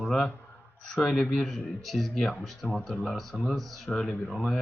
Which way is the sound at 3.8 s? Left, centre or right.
Centre.